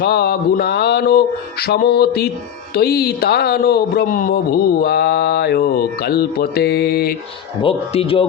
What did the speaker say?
গুণান সমতীতৈতান ব্রহ্মভুয়ায় কল্পতে। ভক্তিযোগ।